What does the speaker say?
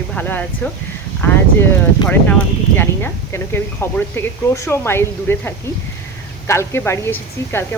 ভালো আছো। আজ ঝড়ের নাম আমি ঠিক জানি না, কেন কি আমি খবরের থেকে ক্রোশো মাইল দূরে থাকি। কালকে বাড়ি এসেছি, কালকে।